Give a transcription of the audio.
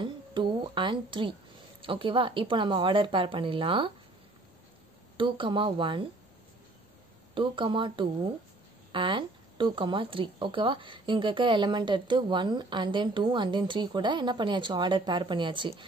2 and 3. ஓகேவா? இப்போ நம்ம ஆர்டர் பேர் பண்ணிடலாம். 2, 1, 2, 2 and 2, 3. ஓகேவா? இங்கே இருக்கிற எலமெண்ட் எடுத்து 1 and then 2 and then 3 கூட என்ன பண்ணியாச்சு? ஆர்டர் பேர் பண்ணியாச்சு.